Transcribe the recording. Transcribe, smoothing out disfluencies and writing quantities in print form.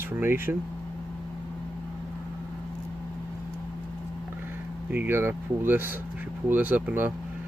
Transformation. You gotta pull this, if you pull this up enough,